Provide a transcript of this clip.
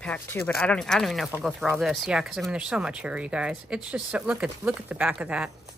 Pack too, but I don't even know if I'll go through all this. Yeah, because I mean, there's so much here, you guys. It's just so, look at the back of that.